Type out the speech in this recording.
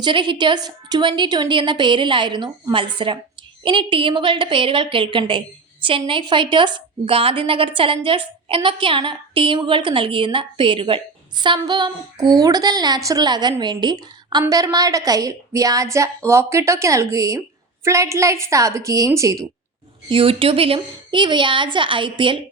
Century hitters 2020 എന്ന പേരിലായിരുന്നു മത്സരം. ഇനി ടീമുകളുടെ പേരുകൾ കേൾക്കണ്ടേ? ചെന്നൈ ഫൈറ്റേഴ്സ്, ഗാന്ധിനഗർ ചലഞ്ചേഴ്സ് എന്നൊക്കെയാണ് ടീമുകൾക്ക് നൽകിയിരുന്ന പേരുകൾ. സംഭവം കൂടുതൽ നാച്ചുറലാകാൻ വേണ്ടി അമ്പയർമാരുടെ കയ്യിൽ വ്യാജ വോക്കി ടോക്കി നൽകുകയും ഫ്ലഡ് ലൈറ്റ് സ്ഥാപിക്കുകയും ചെയ്തു. യൂട്യൂബിലും ഈ വ്യാജ IPL.